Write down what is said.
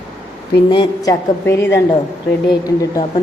പിന്നെ ചക്കപ്പേരി ഇതുണ്ടോ റെഡി ആയിട്ടുണ്ട് കേട്ടോ. അപ്പം.